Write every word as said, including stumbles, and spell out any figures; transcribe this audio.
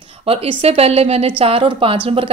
और इससे पहले मैंने चार और पाँच नंबर का।